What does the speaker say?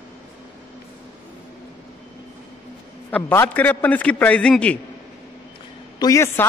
अब बात करें अपन इसकी प्राइसिंग की, तो ये 7